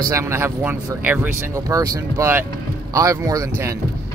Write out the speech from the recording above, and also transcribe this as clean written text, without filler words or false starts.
I'm going to have one for every single person, but I have more than 10.